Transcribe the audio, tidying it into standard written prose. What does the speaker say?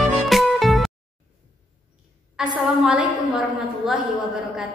Assalamualaikum warahmatullahi wabarakatuh.